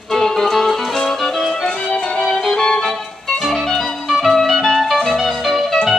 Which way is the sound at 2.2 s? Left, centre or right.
Centre.